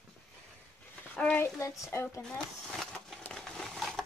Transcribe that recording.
Alright, let's open this.